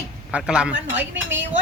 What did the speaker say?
ผัดกะหล่ำ มันหอยก็ไม่มีเว้ย